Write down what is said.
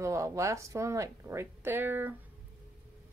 The last one, like right there.